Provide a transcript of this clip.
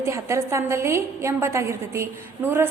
10ರ ಸ್ಥಾನದಲ್ಲಿ 80 ಆಗಿರ್ತೈತಿ. 100ರ.